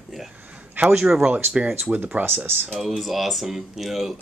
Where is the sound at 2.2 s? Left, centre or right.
Right.